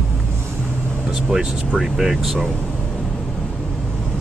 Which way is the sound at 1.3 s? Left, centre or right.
Centre.